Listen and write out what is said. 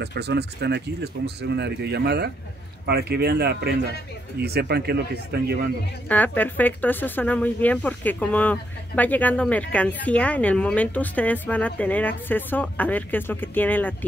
Las personas que están aquí les podemos hacer una videollamada para que vean la prenda y sepan qué es lo que se están llevando. Ah, perfecto, eso suena muy bien porque como va llegando mercancía, en el momento ustedes van a tener acceso a ver qué es lo que tiene la tienda.